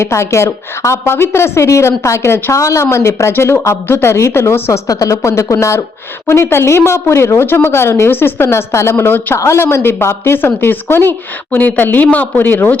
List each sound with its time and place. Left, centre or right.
0.0 s a woman's voice: left
4.9 s speech: left
5.1 s a woman's voice: left